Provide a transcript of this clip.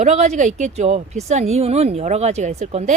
여러 가지가 있겠죠. 비싼 이유는 여러 가지가 있을 건데.